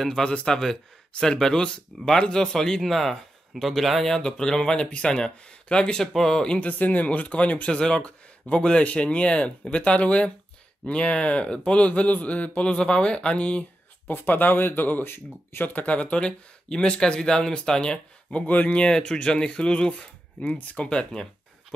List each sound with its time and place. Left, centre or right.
0.2 s a man's voice: left
0.5 s a man's voice: centre
4.4 s a man's voice: centre
6.1 s a man's voice: centre
6.6 s a man's voice: left
12.7 s speech: left
14.0 s speech: left
15.7 s a man's voice: left
16.3 s speech: left
18.3 s a man's voice: left
18.8 s speech: left